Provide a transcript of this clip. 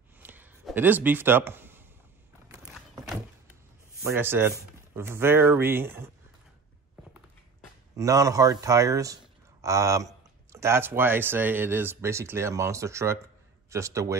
It is beefed up. Like I said, very non-hard tires. That's why I say it is basically a monster truck, just the way.